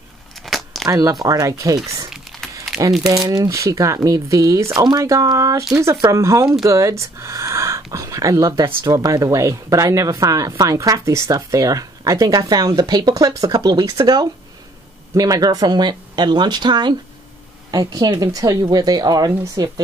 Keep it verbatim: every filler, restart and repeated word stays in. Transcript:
I love Art I Cakes. And then she got me these. Oh my gosh, these are from Home Goods. Oh, I love that store, by the way, but I never find, find crafty stuff there. I think I found the paper clips a couple of weeks ago. Me and my girlfriend went at lunchtime. I can't even tell you where they are. Let me see if they